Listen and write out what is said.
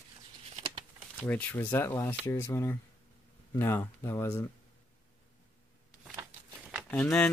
Which, was that last year's winner? No, that wasn't. And then